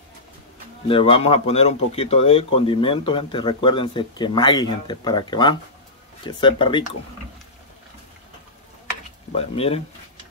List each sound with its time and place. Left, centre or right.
0.8 s speech: centre
9.3 s speech: centre